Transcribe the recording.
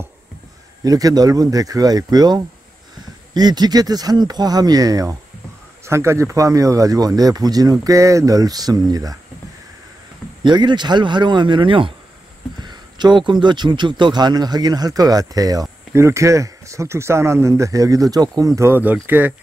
이렇게 넓은 데크가 있고요. 이 디케트 산 포함이에요. 산까지 포함이어 가지고 내 부지는 꽤 넓습니다. 여기를 잘 활용하면은요, 조금 더 증축도 가능하긴 할 것 같아요. 이렇게 석축 쌓아놨는데 여기도 조금 더 넓게.